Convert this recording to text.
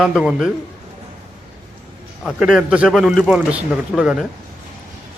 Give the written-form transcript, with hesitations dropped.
ప్రశాంతంగా ఉంది. అక్కడే ఎంతసేపు అని ఉండిపోవాలనిపిస్తుంది అక్కడ చూడగానే.